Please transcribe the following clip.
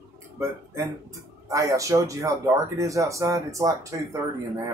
But, and hey, I showed you how dark it is outside. It's like 2:30 in the